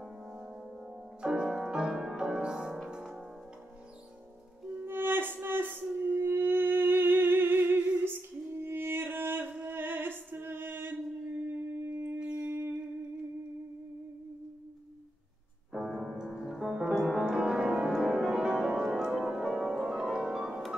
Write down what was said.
N'est-ce la muse qui reveste nu?